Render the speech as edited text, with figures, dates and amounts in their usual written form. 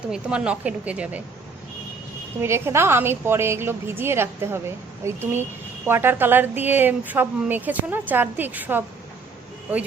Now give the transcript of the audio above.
তুমি তোমার নখে ঢুকে যাবে। তুমি রেখে দাও, আমি পরে এগুলো ভিজিয়ে রাখতে হবে। ওই তুমি ওয়াটার কালার দিয়ে সব মেখেছো না চারদিক সব, ওই।